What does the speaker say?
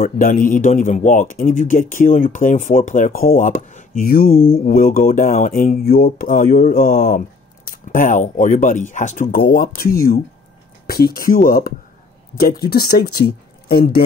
You don't even walk. And if you get killed and you're playing 4-player co-op, you will go down, and your pal or your buddy has to go up to you, pick you up, get you to safety, and then.